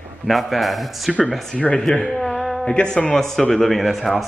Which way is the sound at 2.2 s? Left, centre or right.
Centre.